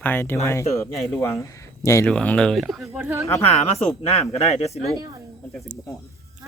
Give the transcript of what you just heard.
ไฟด้วย หลายเติบใหญ่หลวง ใหญ่หลวงเลย เอาผ้ามาสูบน้ำก็ได้เดี๋ยวสิลูก มันจังสิบ่ฮ้อน